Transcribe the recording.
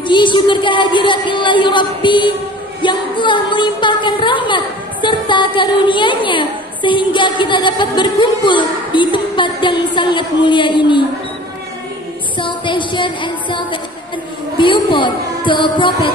Puji syukur kehadirat Ilahi Rabbi yang telah melimpahkan rahmat serta karunia-Nya sehingga kita dapat berkumpul di tempat yang sangat mulia ini. Salutation and salvation be upon to a Prophet.